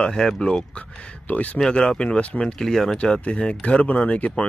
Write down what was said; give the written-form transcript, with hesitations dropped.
है ब्लॉक। तो इसमें अगर आप इन्वेस्टमेंट के लिए आना चाहते हैं, घर बनाने के पॉइंट।